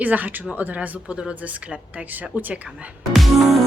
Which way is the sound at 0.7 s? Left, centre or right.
Right.